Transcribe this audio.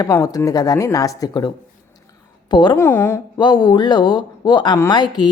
అవుతుంది కదా అని నాస్తికుడు. పూర్వం ఓ ఊళ్ళో ఓ అమ్మాయికి.